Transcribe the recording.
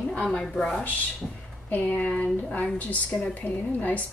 On my brush, and I'm just going to paint a nice